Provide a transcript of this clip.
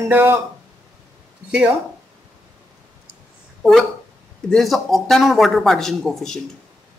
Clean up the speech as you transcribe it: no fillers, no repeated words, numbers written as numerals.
And here, this is the octanol water partition coefficient.